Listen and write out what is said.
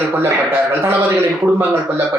கொல்லப்பட்டார்கள், தளபதிகளின் குடும்பங்கள் கொல்லப்பட்டன.